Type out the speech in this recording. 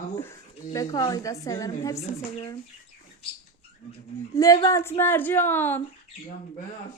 Beko'yu da severim. Hepsini seviyorum. Levent Mercan. Ya ben.